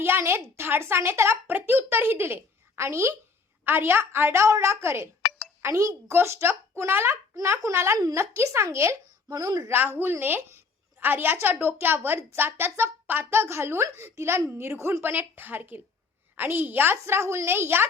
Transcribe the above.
आर्याने धाडसाने त्याला प्रतिउत्तरही दिले आणि आर्या आरडाओरडा करेल आणि ही गोष्ट कुणाला ना कुणाला नक्की सांगेल म्हणून राहुलने आर्याच्या डोक्यावर जात्याचं पातं घालून तिला निर्घृणपणे ठार केलं. आणि याच राहुलने याच.